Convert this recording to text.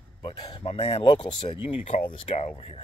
But my man local said, you need to call this guy over here.